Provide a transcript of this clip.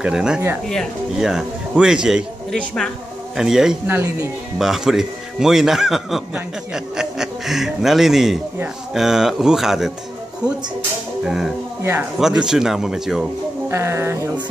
Kennen, hè? Ja. Ja. Ja. Hoe heet jij? Rishma. En jij? Nalini. Bapre. Mooie naam. Dank je. Nalini. Ja. Hoe gaat het? Goed. Ja. Wat doet Suriname met jou? Heel